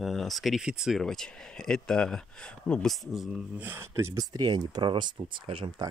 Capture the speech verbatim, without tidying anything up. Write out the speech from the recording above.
Скарифицировать. Это, ну, быс-, то есть быстрее они прорастут, скажем так.